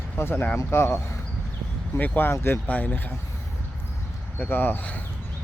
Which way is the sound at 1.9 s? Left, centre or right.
Left.